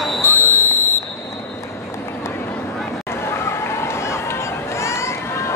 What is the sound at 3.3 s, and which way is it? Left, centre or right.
Run, left.